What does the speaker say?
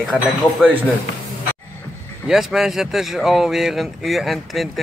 Ik ga het lekker oppeuzelen. Yes mensen, het is alweer een uur en 20.